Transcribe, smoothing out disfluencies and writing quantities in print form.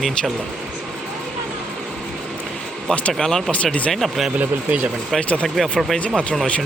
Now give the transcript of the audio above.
ইনশাল্লাহ। পাঁচটা কালার, পাঁচটা ডিজাইন আপনারা অ্যাভেলেবেল পেয়ে যাবেন। প্রাইসটা থাকবে অফার প্রাইসে মাত্র 900।